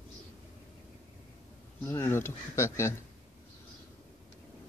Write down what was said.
No, no, don't go back in.